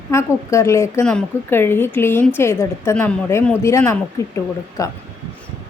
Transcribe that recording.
ആ കുക്കറിലേക്ക് നമുക്ക് കഴുകി ക്ലീൻ ചെയ്തെടുത്ത നമ്മുടെ മുതിര നമുക്ക് ഇട്ട് കൊടുക്കാം.